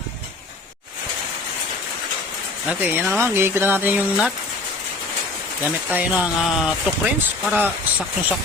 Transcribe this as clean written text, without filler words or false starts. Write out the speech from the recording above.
Okay, yan na naman. Gihigpitan natin yung nut. Gamit tayo ng torque wrench para saktong-sakto.